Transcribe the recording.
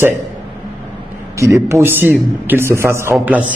Sait qu'il est possible qu'il se fasse remplacer.